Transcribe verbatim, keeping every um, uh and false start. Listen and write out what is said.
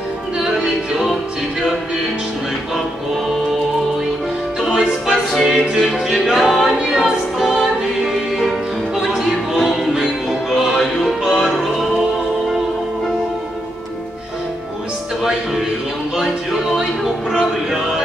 Доведет тебя в вечный покой. Твой Спаситель тебя не оставит, хоть и волны пугают порой. Пусть твоею ладьей управляет.